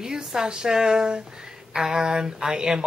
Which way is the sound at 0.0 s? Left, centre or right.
Centre.